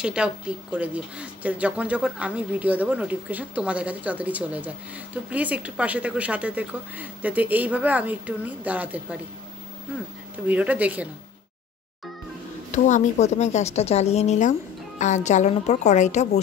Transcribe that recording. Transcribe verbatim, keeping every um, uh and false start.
সেটাও ক্লিক করে দিও, যাতে যখন যখন আমি ভিডিও দেবো নোটিফিকেশান তোমাদের কাছে তাড়াতাড়ি চলে যায়। তো প্লিজ একটু পাশে থেকো, সাথে থেকো, যাতে এইভাবে আমি একটু নিয়ে দাঁড়াতে পারি। হুম, তো ভিডিওটা দেখে নাও। তো আমি প্রথমে গ্যাসটা জ্বালিয়ে নিলাম, আর জ্বালানোর পর কড়াইটা বসিয়ে।